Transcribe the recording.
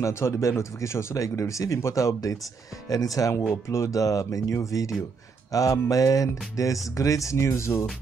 And turn the bell notification so that you could receive important updates anytime we upload a new video. And there's great news.